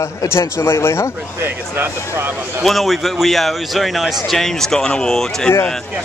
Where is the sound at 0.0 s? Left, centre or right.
Left.